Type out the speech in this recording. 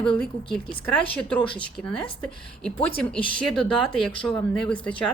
Велику кількість. Краще трошечки нанести і потім іще додати, якщо вам не вистачає.